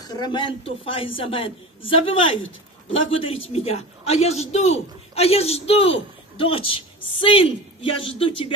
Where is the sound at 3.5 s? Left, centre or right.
Left.